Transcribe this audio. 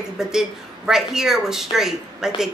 But then right here was straight, like they